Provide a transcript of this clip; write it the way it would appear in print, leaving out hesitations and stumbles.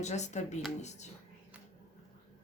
Вже стабільність.